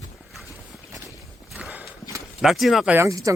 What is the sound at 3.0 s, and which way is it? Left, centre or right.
Speech, right.